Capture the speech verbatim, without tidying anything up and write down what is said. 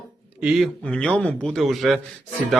І в ньому буде вже сідати.